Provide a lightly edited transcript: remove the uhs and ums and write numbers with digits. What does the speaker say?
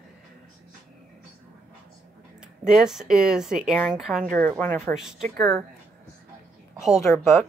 This is the Erin Condren, one of her sticker holder books.